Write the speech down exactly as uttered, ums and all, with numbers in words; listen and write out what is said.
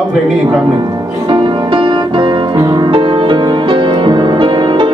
เพลงนี้อีกครั้งหนึ่ง